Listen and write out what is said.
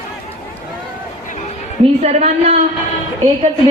मी सर्वांना एकच.